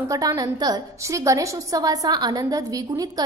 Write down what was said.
संकटानंतर श्री गणेश उत्सवाचा आनंद द्विगुणित.